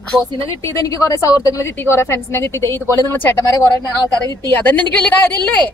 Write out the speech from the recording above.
ബോസിന്ന് കിട്ടിയത് എനിക്ക് കുറെ സൗഹൃദങ്ങൾ കിട്ടി, കുറെ ഫ്രണ്ട്സിനെ കിട്ടി, ഇതുപോലെ നിങ്ങൾ ചേട്ടന്മാരെ കുറെ ആൾക്കാരെ കിട്ടി. അതന്നെ എനിക്ക് വലിയ കാര്യല്ലേ.